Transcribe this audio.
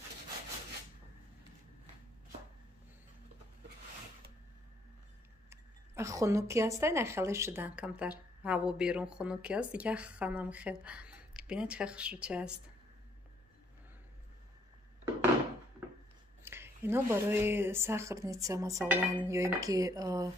Хунукӣ аст, ина хеле шудан, камтар ҳаво берун хунукӣ аст, яханам хел. Бинед, чӣ хушрӯча аст. Ино барои сахарница масалан, ё ин ки.